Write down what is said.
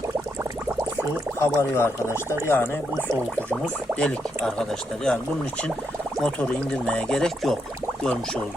Su kabarıyor arkadaşlar. Yani bu soğutucumuz delik arkadaşlar. Yani bunun için motoru indirmeye gerek yok. Görmüş olduğunuz.